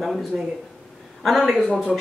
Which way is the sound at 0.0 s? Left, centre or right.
Centre.